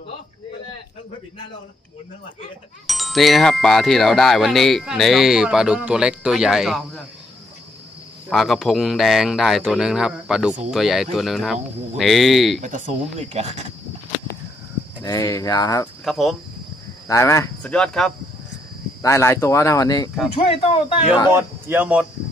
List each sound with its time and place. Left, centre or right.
2.9 s speech: centre
8.3 s speech: centre
12.6 s speech: right
15.0 s speech: centre
16.0 s cricket: centre
17.1 s speech: centre
21.3 s speech: centre